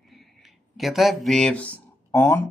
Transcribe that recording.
कहता है waves on.